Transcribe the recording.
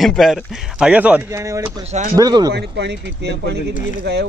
पैर आ गया स्वाद। जाने वाले परेशान बिल्कुल। पानी पीते हैं, पानी के लिए लगाया।